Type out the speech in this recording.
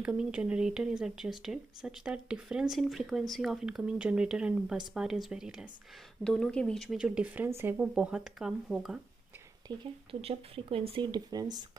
Incoming generator is adjusted such that difference in frequency of incoming generator and bus bar is very less. दोनों के बीच में जो difference है वो बहुत कम होगा, ठीक है। तो जब फ्रीक्वेंसी डिफरेंस